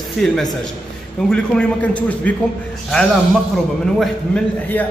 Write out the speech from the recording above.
فيه المساج. كنقول لكم اليوم كنتواجد بكم على مقربة من واحد من الاحياء.